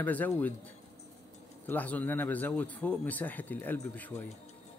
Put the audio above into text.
بزود، تلاحظوا ان أنا بزود فوق مساحة القلب بشوية.